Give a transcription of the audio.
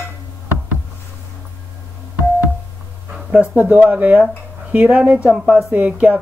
प्रश्न 2 आ गया, हीरा ने चंपा से क्या